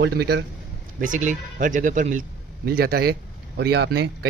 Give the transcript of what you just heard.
Volt meter basically हर जगह पर मिल जाता है और यह आपने कई।